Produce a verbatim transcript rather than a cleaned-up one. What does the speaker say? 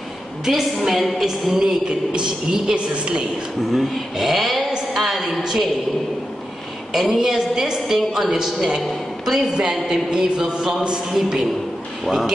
This man is naked. He is a slave. Mm-hmm. Hands are in chain, and he has this thing on his neck, prevent him even from sleeping. Wow. He